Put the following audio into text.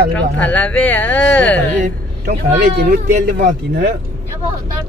Trong phải là về ơ. Trong phải về chỉ nuôi tiền đi vào thì nữa.